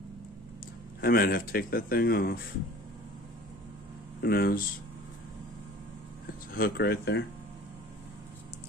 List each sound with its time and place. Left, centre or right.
1.0 s speech: left
4.2 s speech: left
6.5 s speech: left